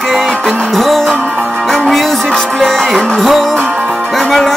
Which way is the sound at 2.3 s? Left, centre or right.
Centre.